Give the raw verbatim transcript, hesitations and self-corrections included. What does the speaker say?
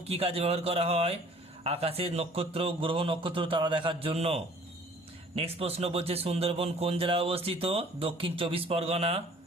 কি কাজে ব্যবহার করা হয়? আকাশের নক্ষত্র, গ্রহ, নক্ষত্র, তারা দেখার জন্য। নেক্সট প্রশ্ন বলছে, সুন্দরবন কোন জেলায় অবস্থিত? দক্ষিণ চব্বিশ পরগনা।